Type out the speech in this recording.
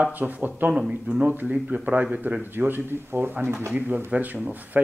Acts of autonomy do not lead to a private religiosity or an individual version of faith.